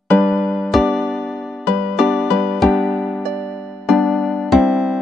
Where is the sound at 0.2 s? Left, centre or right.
Centre.